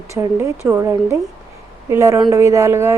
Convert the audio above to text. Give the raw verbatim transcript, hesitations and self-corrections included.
చూడండి, ఇలా రెండు విధాలుగా.